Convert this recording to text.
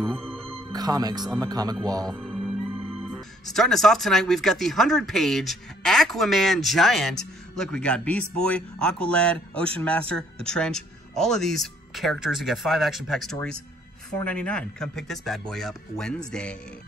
Comics on the comic wall. Starting us off tonight, we've got the 100-page Aquaman Giant. Look, we got Beast Boy, Aqualad, Ocean Master, The Trench, all of these characters. We got 5 action-packed stories, $4.99. Come pick this bad boy up Wednesday.